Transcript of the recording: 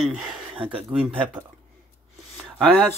I got green pepper. I have